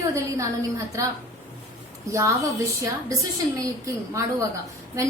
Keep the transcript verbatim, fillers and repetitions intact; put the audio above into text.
ವಿಡಿಯೋದಲ್ಲಿ ನಾನು ನಿಮ್ಮ ಹತ್ರ ಯಾವ ವಿಷಯ ಡಿಸಿಷನ್ ಮೇಕಿಂಗ್ ಮಾಡುವಾಗ ವೆನ್.